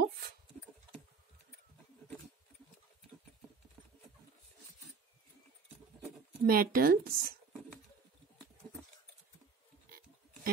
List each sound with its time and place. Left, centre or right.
6.4 s speech: right
9.8 s pig: right